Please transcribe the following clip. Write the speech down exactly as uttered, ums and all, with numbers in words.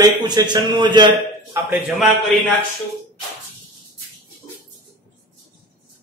આપ્યું છે છન્નું હજાર, આપણે જમા કરી નાખશું.